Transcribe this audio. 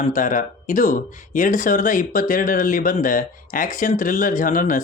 ಕಾಂತಾರ ಇದು 2022ರಲ್ಲಿ ಬಂದ action thriller ಜಾನರ್ನ.